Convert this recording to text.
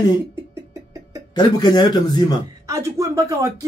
Karibu Kenya yote mzima. Achukue mpaka.